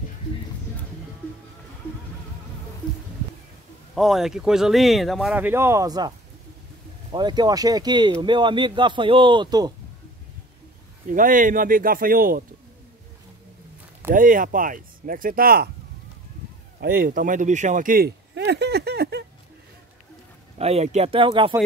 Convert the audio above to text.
Olha que coisa linda, maravilhosa. Olha o que eu achei aqui, o meu amigo gafanhoto. Diga aí, meu amigo gafanhoto. E aí, rapaz, como é que você tá? Aí, o tamanho do bichão aqui. Aí, aqui até o gafanhoto.